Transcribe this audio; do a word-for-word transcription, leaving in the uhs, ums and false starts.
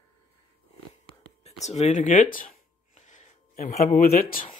It's really good. I'm happy with it.